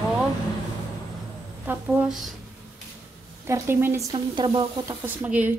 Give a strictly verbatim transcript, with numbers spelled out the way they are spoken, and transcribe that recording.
Oh. Tapos, thirty minutes lang yung trabaho ko. Tapos mag